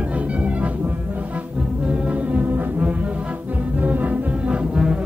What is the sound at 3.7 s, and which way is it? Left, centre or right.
Music, right.